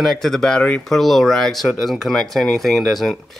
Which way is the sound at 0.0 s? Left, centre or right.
Centre.